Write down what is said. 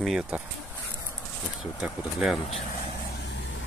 Метр. Если вот так вот глянуть.